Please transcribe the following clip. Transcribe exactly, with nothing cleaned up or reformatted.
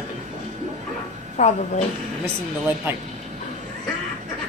Probably. You're missing the lead pipe.